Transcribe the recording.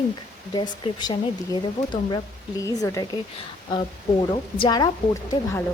ডেসক্রিপশানে দিয়ে দেবো, তোমরা প্লিজ ওটাকে পড়ো যারা পড়তে ভালো।